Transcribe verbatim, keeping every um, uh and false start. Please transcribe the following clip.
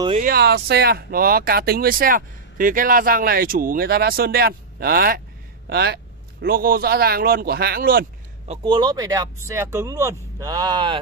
Với uh, xe nó cá tính với xe thì cái la răng này chủ người ta đã sơn đen. Đấy. Đấy, logo rõ ràng luôn của hãng luôn. Cua lốp này đẹp, xe cứng luôn. Đấy.